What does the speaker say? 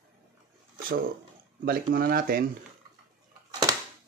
So, balik muna natin.